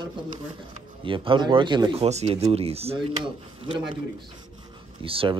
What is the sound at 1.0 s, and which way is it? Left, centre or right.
Speech, right.